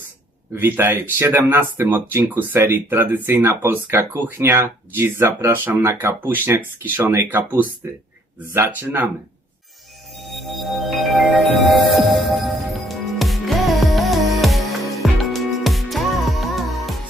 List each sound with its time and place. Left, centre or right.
0.6 s speech: right
2.2 s speech: right
4.1 s speech: right
5.8 s speech: right
6.4 s speech: right
7.2 s speech: right
8.5 s speech: right
10.2 s music: centre